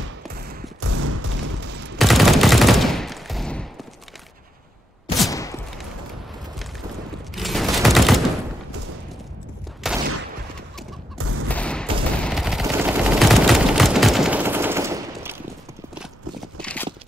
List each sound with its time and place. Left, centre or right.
0.7 s fusillade: right
2.0 s gunshot: centre
5.3 s fusillade: centre
7.3 s fusillade: centre
9.8 s fusillade: centre
11.1 s fusillade: right
11.4 s fusillade: centre
16.5 s a sound: centre